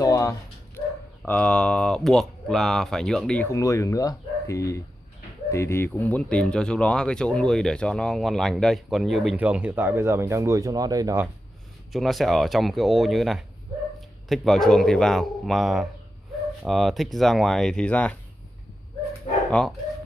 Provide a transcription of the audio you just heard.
Do buộc là phải nhượng đi, không nuôi được nữa, thì cũng muốn tìm cho chúng nó cái chỗ nuôi để cho nó ngon lành đây. Còn như bình thường hiện tại bây giờ mình đang nuôi chúng nó đây là chúng nó sẽ ở trong một cái ô như thế này, thích vào chuồng thì vào, mà thích ra ngoài thì ra. Đó.